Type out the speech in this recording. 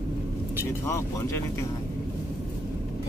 Chỉ thọ quán trên lên thứ hai.